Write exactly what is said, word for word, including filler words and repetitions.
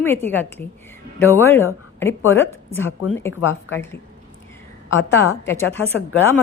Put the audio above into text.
मेथी घातली, ढवळलं आणि परत झाकून एक वाफ काढली. आता त्याच्यात हा सगळा.